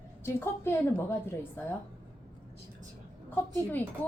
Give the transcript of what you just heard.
지금 커피에는 뭐가 들어있어요? 커피도 있고.